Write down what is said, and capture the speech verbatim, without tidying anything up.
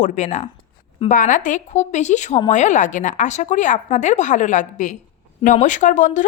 করবে না। বানাতে খুব বেশি সময়ও লাগে না। আশা করি আপনাদের ভালো লাগবে। নমস্কার বন্ধুরা।